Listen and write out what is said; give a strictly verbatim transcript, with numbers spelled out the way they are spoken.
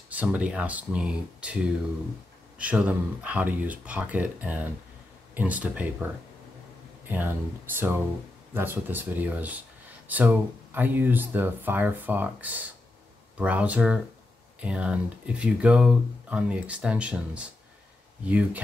Somebody asked me to show them how to use Pocket and Instapaper, and so that's what this video is. So I use the Firefox browser, and if you go on the extensions, you can